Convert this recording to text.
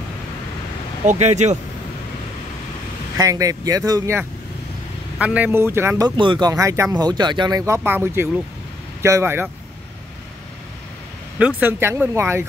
Ok chưa? Hàng đẹp dễ thương nha. Anh em mua chừng anh bớt 10 còn 200, hỗ trợ cho anh em góp 30 triệu luôn. Chơi vậy đó. Nước sơn trắng bên ngoài.